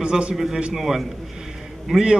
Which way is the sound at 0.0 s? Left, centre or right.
Right.